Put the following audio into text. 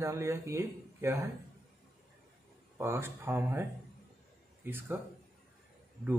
जान लिया कि ये क्या है, पास्ट फॉर्म है इसका, डू।